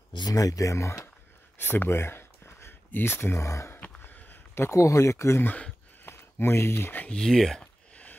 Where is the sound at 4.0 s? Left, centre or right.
Left.